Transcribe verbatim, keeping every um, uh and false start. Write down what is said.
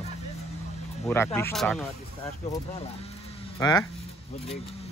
Buraco de estaca. Falando, acho que eu vou pra lá. É? Rodrigo.